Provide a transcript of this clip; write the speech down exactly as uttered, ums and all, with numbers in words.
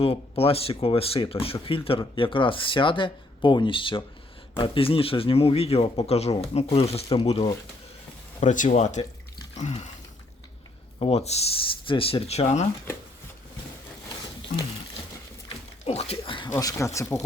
Пластикове сито, що фільтр якраз сяде повністю. Пізніше зніму відео, покажу, ну, коли вже з тим буду працювати. От, це сірчана. Ух ти, важка, це.